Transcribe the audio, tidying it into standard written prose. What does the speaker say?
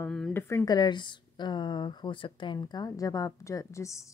Different colours हो सकता है इनका। जब आप जिस।